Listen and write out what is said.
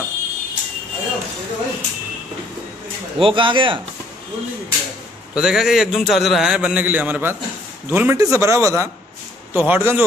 वो कहाँ गया? तो देखा कि एक जूम चार्जर आया है बनने के लिए हमारे पास, धूल मिट्टी से भरा हुआ था। तो हॉटगन जो।